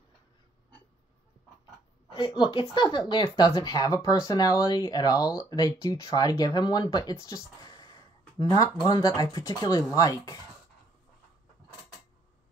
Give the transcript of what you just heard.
Look, it's not that Lance doesn't have a personality at all. They do try to give him one, but it's just not one that I particularly like.